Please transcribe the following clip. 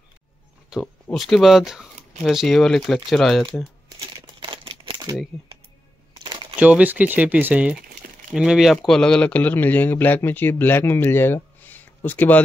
तो उसके बाद वैसे ये वाले क्लचर आ जाते हैं, देखिए 24 के 6 पीस हैं ये। इनमें भी आपको अलग अलग कलर मिल जाएंगे, ब्लैक में चाहिए ब्लैक में मिल जाएगा। उसके बाद।